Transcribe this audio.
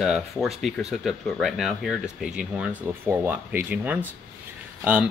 Four speakers hooked up to it right now here, just paging horns, little 4-watt paging horns.